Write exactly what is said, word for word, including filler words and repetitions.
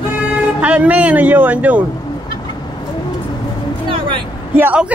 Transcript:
How that man of yours doing? All right. Yeah, okay.